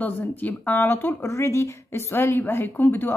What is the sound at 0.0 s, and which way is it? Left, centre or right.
Speech, left.